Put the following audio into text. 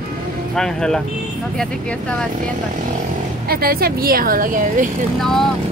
Ángela. No, fíjate que yo estaba haciendo aquí. Este es viejo lo que No.